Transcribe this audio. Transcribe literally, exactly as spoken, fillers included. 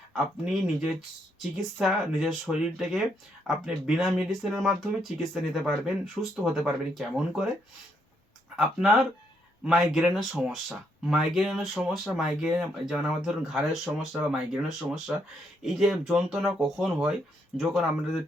আপনি নিজের চিকিৎসা, নিজের শরীরটাকে আপনি বিনা মেডিসিনের মাধ্যমে চিকিৎসা নিতে পারবেন, সুস্থ হতে পারবেন। কেমন করে? আপনার মাইগ্রেনের সমস্যা, মাইগ্রেনের সমস্যা, মাইগ্রেন যেমন আমার ধরুন ঘাড়ের সমস্যা বা মাইগ্রেনের সমস্যা, এই যে যন্ত্রণা কখন হয়? যখন আমাদের।